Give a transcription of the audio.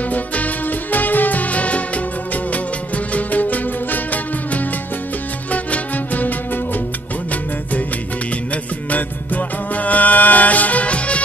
أو كنا زي نسمة دعاش.